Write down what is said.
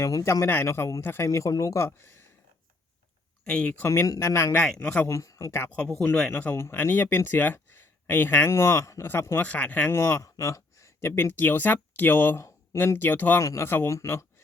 ผมจำไม่ได้เนาะครับผมถ้าใครมีความรู้ก็ ไอคอมเมนต์ด้านล่างได้เนาะครับผมต้องกราบขอบพระคุณด้วยเนาะครับผมอันนี้จะเป็นเสือ ไอหางงอนะครับ หัวขาดหางงอเนาะจะเป็นเกี่ยวทรัพย์เกี่ยวเงินเกี่ยวทองเนาะครับผมเนาะ